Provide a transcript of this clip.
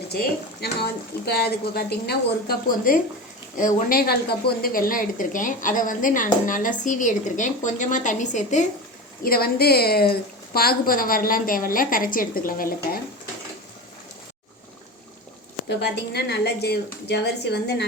நம்ம இப்போ அதுக்கு பார்த்திங்கன்னா ஒரு கப்பு வந்து 1.25 கப்பு வந்து வெல்லம் எடுத்திருக்கேன். அதை வந்து நான் நல்லா சீவி எடுத்திருக்கேன். கொஞ்சமாக தண்ணி சேர்த்து இதை வந்து பாகுபதம் வரலாம் தேவையில்ல, கரைச்சி எடுத்துக்கலாம் வெல்லத்தை. இப்போ பார்த்திங்கன்னா நல்லா ஜவ்வரிசி வந்து.